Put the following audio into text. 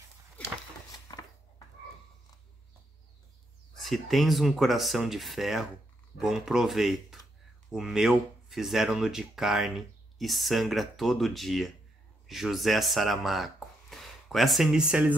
Se tens um coração de ferro, bom proveito. O meu fizeram-no de carne e sangra todo dia. José Saramago. Com essa inicialização.